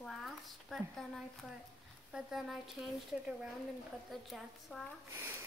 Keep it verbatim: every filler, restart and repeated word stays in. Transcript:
Last, but then I put, but then I changed it around and put the Jets last.